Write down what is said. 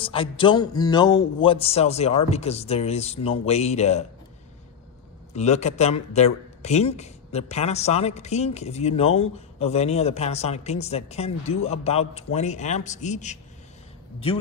I don't know what cells they are because there is no way to look at them. They're pink. They're Panasonic pink. If you know of any of the Panasonic pinks that can do about 20 amps each, do.